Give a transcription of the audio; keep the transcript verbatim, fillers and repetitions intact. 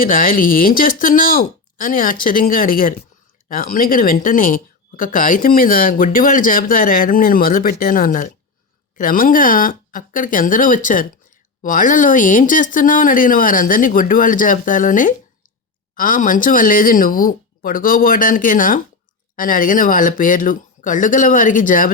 రాయలు ఏం చేస్తున్నావు అని ఆశ్చర్యంగా అడిగారు. రామలింగడు వెంటనే ఒక కాగితం మీద గుడ్డివాళ్ళ జాబితా రాయడం నేను మొదలుపెట్టాను అన్నారు. క్రమంగా అక్కడికి ఎందరో వచ్చారు. వాళ్ళలో ఏం చేస్తున్నావు అని అడిగిన వారందరినీ గుడ్డివాళ్ళ జాబితాలోనే ఆ మంచం వల్లేది నువ్వు పడుకోబోవడానికేనా అని అడిగిన వాళ్ళ పేర్లు, కళ్ళు గల వారికి జాబితా.